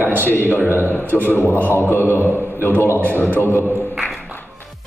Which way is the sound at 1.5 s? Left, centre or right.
Left.